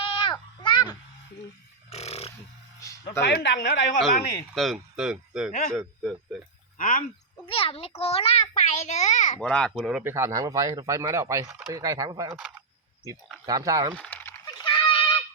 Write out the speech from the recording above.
วล่ำ รถไฟมันดังแนวใดฮอดบ้านนี่ เติงเติงเติงเติงเติงเติง หาม เดี๋ยวในโคลากไปเด้อ บ่ลากคุณเอารถไปข้ามทางรถไฟ รถไฟมาแล้ว ไป ไปใกล้ทางรถไฟ เอา ติดสามชาติครับ